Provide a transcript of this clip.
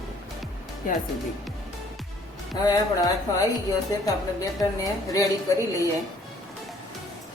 ત્યાં સુધી. હવે આપણો આથો આવી ગયો છે, તો આપણે બેટરને રેડી કરી લઈએ.